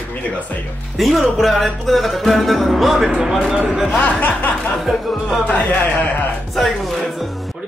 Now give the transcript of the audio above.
見てくださいよ。で、今のこれあれっぽくなかった。これあれなんかマーベルの丸々が。はいはいはいはい。最後のやつ。